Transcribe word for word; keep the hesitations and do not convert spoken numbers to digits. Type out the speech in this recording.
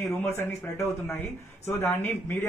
Rumours అన్ని spread అవుతున్నాయి. So దాన్ని మీడియా.